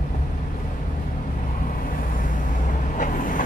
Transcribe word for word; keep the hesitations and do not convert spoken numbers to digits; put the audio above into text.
(no speech)